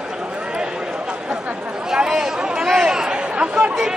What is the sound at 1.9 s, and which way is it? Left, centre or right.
Chatter, centre.